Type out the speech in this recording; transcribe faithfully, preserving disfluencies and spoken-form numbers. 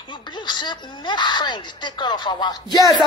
You believe say make friend take care of our Yes.